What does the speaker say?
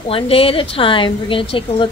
One day at a time, we're going to take a look.